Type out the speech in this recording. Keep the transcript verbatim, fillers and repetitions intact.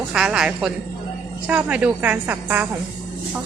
ลูกค้าหลายคน ชอบมาดูการสับปลาของพ่อ